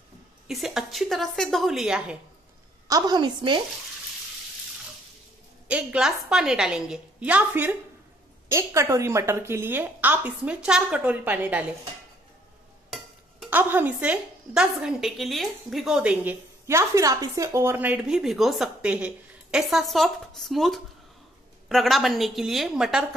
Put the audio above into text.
इसे अच्छी तरह से धो लिया है। अब हम इसमें 1 ग्लास पानी डालेंगे या फिर 1 कटोरी मटर के लिए आप इसमें 4 कटोरी पानी डालें। अब हम इसे 10 घंटे के लिए भिगो देंगे या फिर आप इसे ओवरनाइट भी भिगो सकते हैं। ऐसा सॉफ्ट स्मूथ रगड़ा बनने के लिए मटर।